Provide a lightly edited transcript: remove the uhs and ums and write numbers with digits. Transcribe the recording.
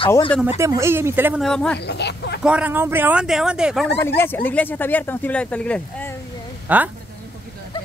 ¿A dónde nos metemos? Ey, mi teléfono me va a mojar. Corran, hombre, ¿a dónde? ¿A dónde? Vámonos para la iglesia. La iglesia está abierta, no está abierta la iglesia. ¿Ah?